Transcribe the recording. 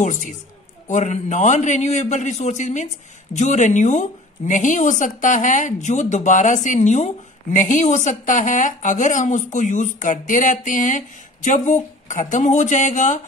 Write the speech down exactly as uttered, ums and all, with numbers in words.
Resources. और non renewable resources means जो renew नहीं हो सकता है, जो दोबारा से न्यू नहीं हो सकता है, अगर हम उसको यूज करते रहते हैं, जब वो खत्म हो जाएगा।